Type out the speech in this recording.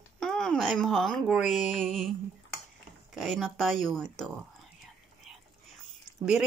I'm hungry. Kain na tayo. Ito. Ayan, ayan. Very